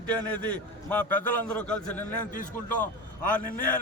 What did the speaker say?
అనేది మా పెద్దలందరూ కలిసి నిర్ణయం తీసుకుంటాం. ఆ నిర్ణయాన్ని.